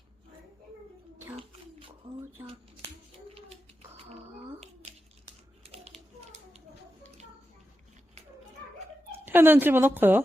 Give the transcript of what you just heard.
접고 접고. 혀는 집어넣고요.